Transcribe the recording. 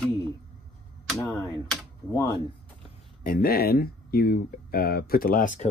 D9 1. And then you put the last code.